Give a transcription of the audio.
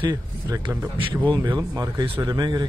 Reklam yapmış gibi olmayalım. Markayı söylemeye gerek.